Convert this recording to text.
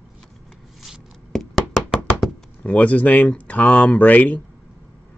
What's his name? Tom Brady.